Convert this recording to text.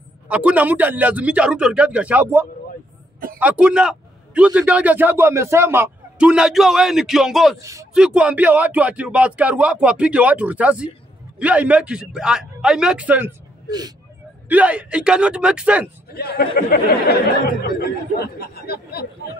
Hakuna mtu alilazimisha Ruto Rigathi Gachagua. Hakuna. Juzi Rigathi Gachagua amesema tunajua wewe ni kiongozi, si kuambia watu ati askari wako wapige watu risasi. Yeah, I make sense. Yeah, it cannot make sense.